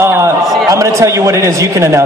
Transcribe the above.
I'm going to tell you what it is. You can announce.